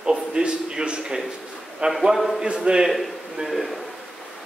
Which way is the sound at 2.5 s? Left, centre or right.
Right.